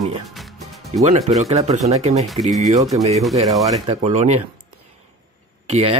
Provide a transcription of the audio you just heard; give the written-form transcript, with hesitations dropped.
Y bueno, espero que la persona que me escribió, que me dijo que grabara esta colonia, que haya